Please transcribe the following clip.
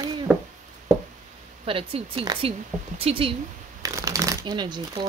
For the 2 2 2 2 2 energy. Pull.